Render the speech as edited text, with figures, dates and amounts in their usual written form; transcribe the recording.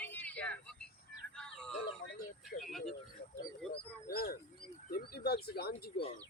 Empty box காமிச்சிக்கோ.